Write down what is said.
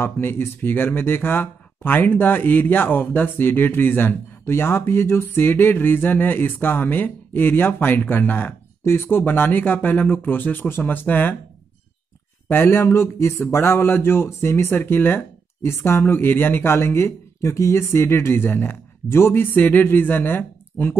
आपने इस फिगर में देखा। Find the area of the shaded region. तो यहाँ पे ये जो शेडेड रीजन है इसका हमें एरिया फाइंड करना है। तो इसको बनाने का पहले हम लोग प्रोसेस को समझते हैं। पहले हम लोग इस बड़ा वाला जो सेमी सर्किल है इसका हम लोग एरिया निकालेंगे, क्योंकि ये शेडेड रीजन है। जो भी शेडेड रीजन है उनको